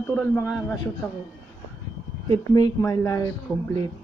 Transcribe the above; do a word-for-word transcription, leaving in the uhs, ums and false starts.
Natural makakashoot ako. It make my life complete.